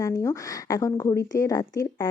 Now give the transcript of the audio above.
জানিও। এখন ঘড়িতে রাত্রির।